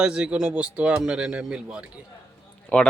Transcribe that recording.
যে কোনো বস্তু আপনার এনে মিলবো আর কি। অর্ডার।